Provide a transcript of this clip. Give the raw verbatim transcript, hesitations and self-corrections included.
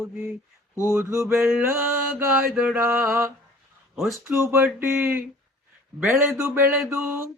ಹೋಗಿ ಕೂದ್ಲು ಬೆಳ್ಳಗಾಯ್ದಡ, ಹೊಸ್ಲು ಬಡ್ಡಿ ಬೆಳೆದು ಬೆಳೆದು.